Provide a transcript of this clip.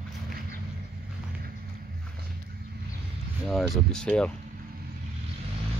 Ja, also bisher.